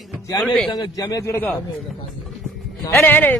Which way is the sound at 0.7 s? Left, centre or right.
Left.